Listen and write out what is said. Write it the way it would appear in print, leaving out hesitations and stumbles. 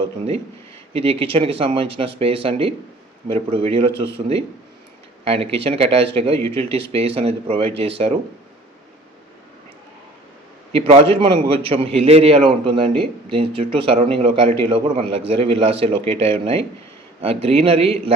అవుతుంది. ఇది కిచెన్కి సంబంధించిన స్పేస్ అండి, మీరు ఇప్పుడు వీడియోలో చూస్తుంది. అండ్ కిచెన్కి అటాచ్డ్గా యూటిలిటీ స్పేస్ అనేది ప్రొవైడ్ చేశారు. ఈ ప్రాజెక్ట్ మనం కొంచెం హిల్ ఏరియాలో ఉంటుందండి. దీని చుట్టూ సరౌండింగ్ లొకాలిటీలో కూడా మన లగ్జరీ విల్లాసే లొకేట్ అయి ఉన్నాయి. గ్రీనరీ.